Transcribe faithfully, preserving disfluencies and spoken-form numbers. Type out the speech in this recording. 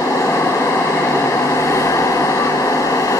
(no speech)